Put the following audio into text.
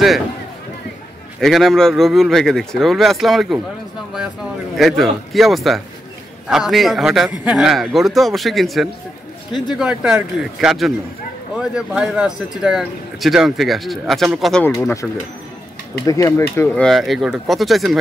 এখানে আমরা রবিউল ভাইকে দেখছি। রবিউল ভাই আসসালামু আলাইকুম। এই তো কি অবস্থা আপনি হঠাৎ? না গরু তো অবশ্যই কিনছেন। কিনছি কয়েকটা আর কি। কার জন্য? ওই যে ভাইরা আসছে চিটাগাং। চিটাগাং থেকে আসছে। আচ্ছা আমরা কথা বলবো ওনার সঙ্গে। তো দেখি আমরা একটু এই গরুটা কত চাইছেন ভাই?